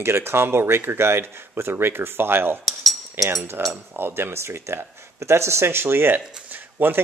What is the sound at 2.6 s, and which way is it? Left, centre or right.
Cutlery, centre.